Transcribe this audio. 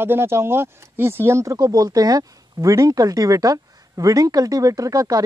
देना चाहूँगा, इस यंत्र को बोलते हैं weeding cultivator. Weeding cultivator का कार्य।